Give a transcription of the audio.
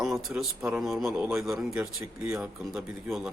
Anlatırız. Paranormal olayların gerçekliği hakkında bilgi olarak.